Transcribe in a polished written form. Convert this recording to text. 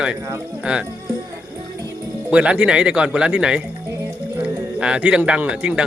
หน่อย ครับ เปิดร้านที่ไหนแต่ก่อนเปิดร้านที่ไหน ที่ดังๆอ่ะที่ดัง